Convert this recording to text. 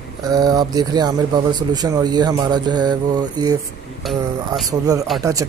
आप देख रहे हैं आमिर पावर सोल्यूशन और ये हमारा जो है वो ये सोलर आटा।